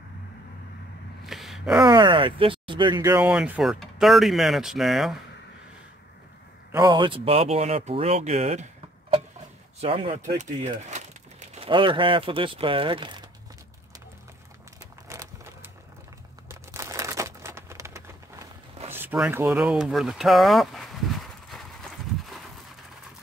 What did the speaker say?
All right, this has been going for 30 minutes now. Oh, it's bubbling up real good. So I'm going to take the other half of this bag, sprinkle it over the top.